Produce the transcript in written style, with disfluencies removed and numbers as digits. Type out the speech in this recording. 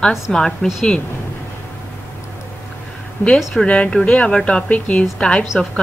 A smart machine. Dear student, today our topic is types of